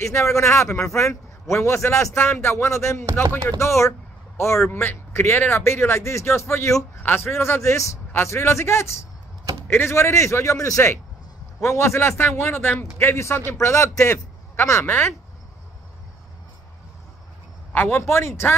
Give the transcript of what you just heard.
It's never gonna happen, my friend. When was the last time that one of them knocked on your door or created a video like this just for you? As real as this, as real as it gets. It is what it is. What do you want me to say? When was the last time one of them gave you something productive? Come on, man. At one point in time,